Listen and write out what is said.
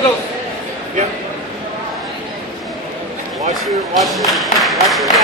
Go. Yeah. Watch your.